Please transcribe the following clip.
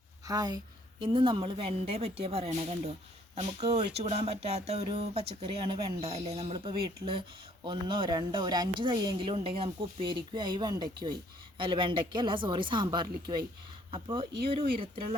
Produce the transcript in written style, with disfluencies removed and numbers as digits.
Hi, ഇന്ന് നമ്മൾ വെണ്ടയെ പറ്റിയാണ് പറയണത് കണ്ടോ. നമുക്ക് ഒഴിച്ചുകൂടാൻ പറ്റാത്ത ഒരു പച്ചക്കറിയാണ് വെണ്ട അല്ലേ. നമ്മളിപ്പോൾ വീട്ടിൽ ഒന്നോ രണ്ടോ ഒരു 5 തൈയെങ്കിലും ഉണ്ടെങ്കിൽ നമുക്ക് ഉപ്പേരിക്കുമായി വെണ്ടയ്ക്കുമായി, അല്ല വെണ്ടയ്ക്കല്ല സോറി, സാമ്പാറിലേക്കുമായി. അപ്പോൾ ഈ ഒരു ഉയരത്തിലുള്ള